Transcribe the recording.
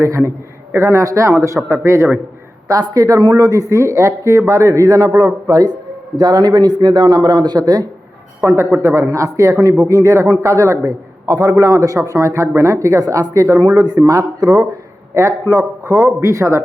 এখানে এখানে আসলে আমাদের সবটা পেয়ে যাবেন। তো আজকে এটার মূল্য দিছি একেবারে রিজনেবল প্রাইস। যারা নেবেন স্ক্রিনে দেওয়া নাম্বারে আমাদের সাথে কন্ট্যাক্ট করতে পারেন। আজকে এখনই বুকিং দিয়ে রাখুন, কাজে লাগবে। অফারগুলো আমাদের সব সময় থাকবে না, ঠিক আছে। আজকে এটার মূল্য দিছি মাত্র 1,20,000।